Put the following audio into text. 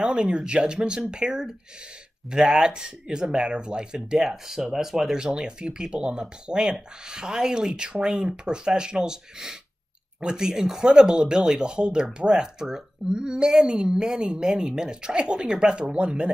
And your judgment's impaired, that is a matter of life and death. So that's why there's only a few people on the planet, highly trained professionals with the incredible ability to hold their breath for many, many, many minutes. Try holding your breath for 1 minute.